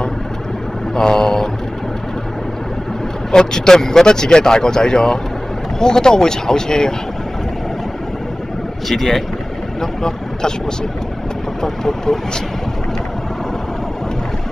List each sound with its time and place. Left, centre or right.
0.9 s a sound: left
3.3 s speech: left
8.8 s speech: centre
9.8 s speech: left
11.6 s speech: centre